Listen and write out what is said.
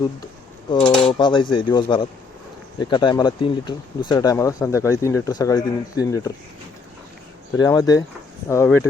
दूध पाजायचं आहे दिवसभरात. एका टायमाला 3 लिटर, दुसऱ्या टायमाला संध्याकाळी 3 लिटर, सकाळी 3 3 लिटर. तर यामध्ये वेट.